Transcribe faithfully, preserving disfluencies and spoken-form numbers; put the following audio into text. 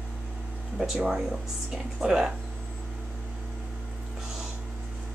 I bet you are, you little skank. Look at that.